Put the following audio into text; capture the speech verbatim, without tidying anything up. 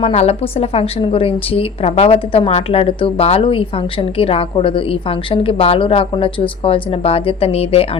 నల్లపూసల function గురించి ప్రభావతితో మాట్లాడుతూ బాలు ఈ ఫంక్షన్కి రాకూడదు, ఈ ఫంక్షన్కి బాలు రాకుండా చూసుకోవాల్సిన బాధ్యత నీదే.